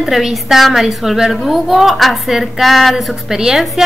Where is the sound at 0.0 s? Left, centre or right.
Centre.